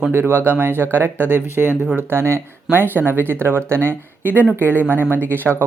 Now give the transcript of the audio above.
ಕೊಂಡಿರುವಾಗ Mahesh correct ಅದೇ ವಿಷಯ ಎಂದು ಹೇಳುತ್ತಾನೆ. ಮಹೇಶನ ವಿಚಿತ್ರ ವರ್ತನೆ ಇದನ್ನು ಕೇಳಿ ಮನೆ ಮಂದಿಗೆ ಶಾಕ್.